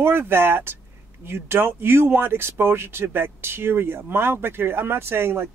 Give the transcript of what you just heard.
that, you want exposure to bacteria, mild bacteria. I'm not saying like